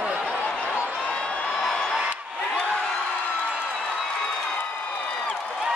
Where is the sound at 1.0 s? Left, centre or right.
Left.